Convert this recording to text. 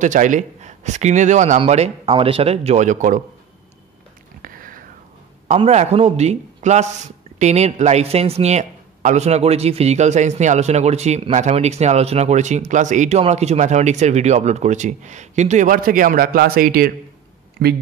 চাইলে স্ক্রিনে দেওয়া নাম্বারে আমাদের সাথে যোগাযোগ করো। আমরা এখনও অবধি ক্লাস 10-এর লাইফ সায়েন্স নিয়ে আলোচনা করেছি, ফিজিক্যাল সায়েন্স নিয়ে আলোচনা করেছি, ম্যাথামেটিক্স নিয়ে আলোচনা করেছি। ক্লাস 8-এও আমরা কিছু ম্যাথামেটিক্সের ভিডিও আপলোড করেছি, কিন্তু এবার থেকে আমরা ক্লাস 8-এর।